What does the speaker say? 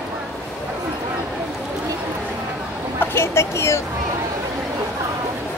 Okay, thank you.